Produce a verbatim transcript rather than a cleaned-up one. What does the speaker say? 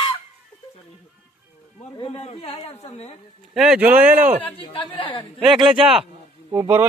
ए झोलो ये लो एक ले जा वो बोरो।